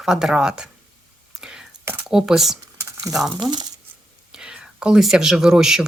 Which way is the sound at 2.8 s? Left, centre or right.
Right.